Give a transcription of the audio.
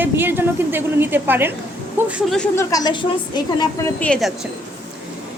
বিয়ের জন্য কিন্তু এগুলো নিতে পারেন। খুব সুন্দর সুন্দর কালেকশনস এখানে আপনারা পেয়ে যাচ্ছেন।